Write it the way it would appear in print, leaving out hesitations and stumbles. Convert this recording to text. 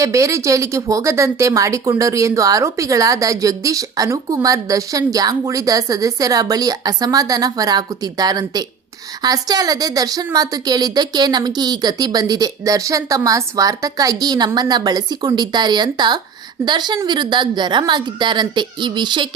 ಬೇರೆ ಜೈಲಿಗೆ ಹೋಗದಂತೆ ಮಾಡಿಕೊಂಡರು ಎಂದು ಆರೋಪಿಗಳಾದ ಜಗದೀಶ್, ಅನುಕುಮಾರ್, ದರ್ಶನ್ ಗ್ಯಾಂಗ್ ಉಳಿದ ಸದಸ್ಯರ ಬಳಿ ಅಸಮಾಧಾನ ಹೊರಹಾಕುತ್ತಿದ್ದಾರಂತೆ. ಅಷ್ಟೇ ಅಲ್ಲದೆ ದರ್ಶನ್ ಮಾತು ಕೇಳಿದ್ದಕ್ಕೆ ನಮಗೆ ಈ ಗತಿ ಬಂದಿದೆ, ದರ್ಶನ್ ತಮ್ಮ ಸ್ವಾರ್ಥಕ್ಕಾಗಿ ನಮ್ಮನ್ನ ಬಳಸಿಕೊಂಡಿದ್ದಾರೆ ಅಂತ ದರ್ಶನ್ ವಿರುದ್ಧ ಗರಂ ಆಗಿದ್ದಾರಂತೆ. ಈ ವಿಷಯಕ್ಕೆ.